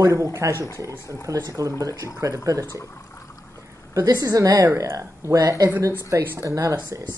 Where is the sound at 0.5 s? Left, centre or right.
Left.